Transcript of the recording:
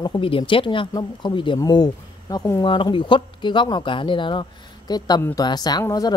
Nó không bị điểm chết nhá, nó không bị điểm mù, nó không bị khuất cái góc nào cả, nên là cái tầm tỏa sáng nó rất là.